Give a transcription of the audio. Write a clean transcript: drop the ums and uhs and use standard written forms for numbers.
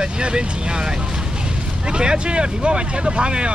钱那边钱啊来，你徛遐手啊，听我嘛钱都芳的哦。